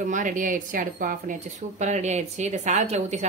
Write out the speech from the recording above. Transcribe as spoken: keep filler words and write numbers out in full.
Kurma ready ஆயிடுச்சு. அடுப்பு of பண்ணியாச்சு. சூப்பராக ரெடி ஆயிடுச்சு. இதை சாதத்தில் ஊற்றி.